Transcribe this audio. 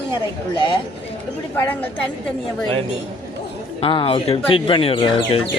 அறைக்குள்ள இப்படி படங்கள் தனித்தனியாக வேண்டி. ஓகே, ஃபிட் பண்ணி விடுறது. ஓகே.